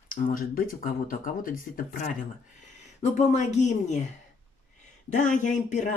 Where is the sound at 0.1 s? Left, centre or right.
Left.